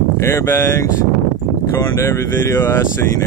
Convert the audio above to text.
Airbags, according to every video I've seen,